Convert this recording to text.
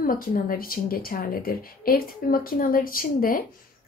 Makineler için geçerlidir. Ev tipi makineler için de.